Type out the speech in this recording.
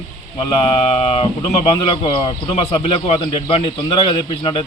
వాళ్ళ కుటుంబ బంధువులకు, కుటుంబ సభ్యులకు అతని డెడ్ బాడీని తొందరగా తెప్పించినట్టయితే.